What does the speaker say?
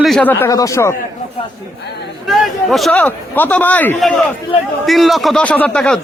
40,000 টাকা দর্শক। দর্শক কত ভাই? 3,10,000 টাকা।